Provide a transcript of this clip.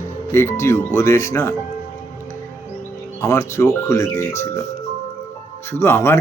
একটি উপদেশ না আমার চোখ খুলে দিয়েছিল। শুধু আমার।